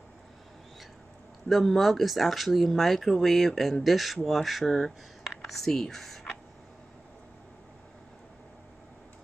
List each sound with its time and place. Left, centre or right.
1.5 s speech: centre